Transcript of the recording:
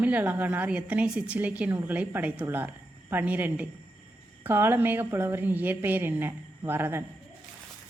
தமிழழகனார் எத்தனை சிற்றிலக்கிய நூல்களை படைத்துள்ளார்? 12. காளமேகப் புலவரின் இயற்பெயர் என்ன? வரதன்.